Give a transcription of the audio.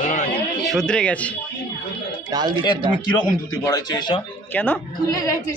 শুধরে গেছে। তুমি কিরকম ধুতি পড়াইছো এসব? কেন?